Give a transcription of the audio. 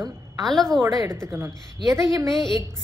அளவோட எடுத்துக்கணும். எதையுமே.